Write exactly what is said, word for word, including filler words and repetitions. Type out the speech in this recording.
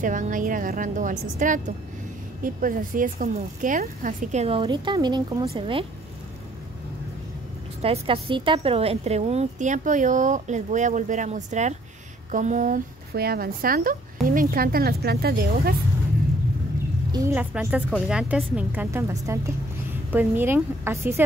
Se van a ir agarrando al sustrato. Y pues así es como queda, así quedó ahorita. Miren cómo se ve. Está escasita, pero entre un tiempo yo les voy a volver a mostrar cómo fue avanzando. A mí me encantan las plantas de hojas y las plantas colgantes, me encantan bastante. Pues miren, así se